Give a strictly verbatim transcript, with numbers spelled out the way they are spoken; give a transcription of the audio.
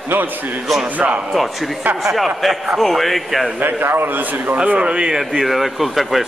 Non ci riconosciamo. No, no, ci riconosciamo, è come, è cavolo, ci riconosciamo. Allora vieni a dire, racconta questo.